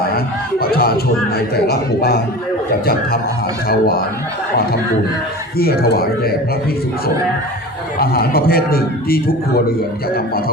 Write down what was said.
ประชาชนในแต่ละหมู่บ้านจะจัดทำอาหารคาวหวานมาทำบุญ เพื่อถวายแด่พระภิกษุสงฆ์ อาหารประเภทหนึ่งที่ทุกครัวเรือนจะนำมาถ